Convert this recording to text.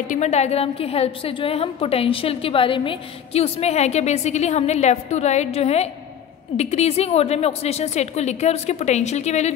Latimer diagram की help से जो है हम पोटेंशियल के बारे में कि उसमें है क्या, बेसिकली हमने left to right जो है डिक्रीजिंग ऑर्डर में ऑक्सीडेशन स्टेट को लिखा है और उसके पोटेंशियल की वैल्यू।